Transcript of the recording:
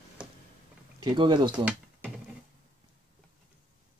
ठीक हो गया दोस्तों।